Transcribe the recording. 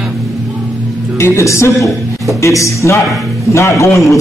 It's simple. It's not going with.